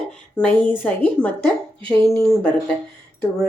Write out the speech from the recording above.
ನೈಸಾಗಿ ಮತ್ತು ಶೈನಿಂಗ್ ಬರುತ್ತೆ.